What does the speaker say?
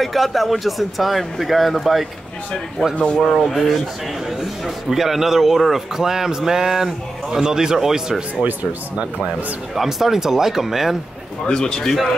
I got that one just in time, the guy on the bike. What in the world, dude? We got another order of clams, man. Oh, no, these are oysters. Oysters, not clams. I'm starting to like them, man. This is what you do.